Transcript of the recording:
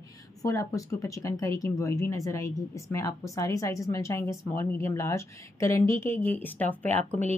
Full आपको इसके ऊपर चिकनकारी की एम्ब्रॉयडरी नजर आएगी। इसमें आपको सारे साइजेस मिल जाएंगे, small, medium, large. करंडी के ये स्टफ पे आपको मिलेगी।